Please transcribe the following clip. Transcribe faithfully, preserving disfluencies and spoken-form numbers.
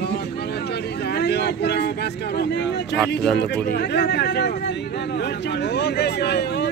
अट्ठ दंद पूरी।